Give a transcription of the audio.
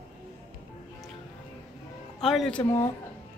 अहिले चाहिँ म।